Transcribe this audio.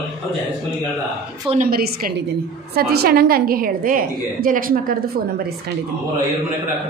Phone number ಇಸ್ಕೊಂಡಿದ್ದೀನಿ. Satish ಅಣ್ಣಂಗೆ ಹಂಗೆ ಹೇಳಿದೆ, ಜಯಲಕ್ಷ್ಮಕ್ಕರ್ದು phone number ಇಸ್ಕೊಂಡಿದ್ದೀನಿ. ಅವ್ರ ಐರ್ ಮನೆ ಕಡೆ.